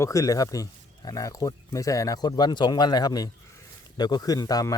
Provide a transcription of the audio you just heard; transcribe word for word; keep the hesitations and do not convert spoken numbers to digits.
ก็ขึ้นเลยครับนี่ อนาคตไม่ใช่อนาคตวันสองวันเลยครับนี่ เดี๋ยวก็ขึ้นตามมา